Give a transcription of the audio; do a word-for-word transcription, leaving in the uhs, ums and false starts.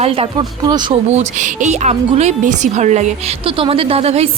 তারপর পুরো সবুজ, এই আমগুলোই বেশি ভালো লাগে। তো তোমাদের দাদাভাই।